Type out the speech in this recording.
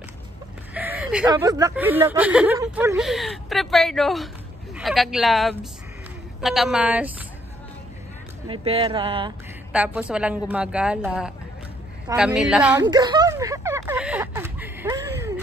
Tapos dakpin na kami ng pulis. Prepared oh. Naka-gloves. Naka-mask. May pera. Tapos walang gumagala. Kami lang.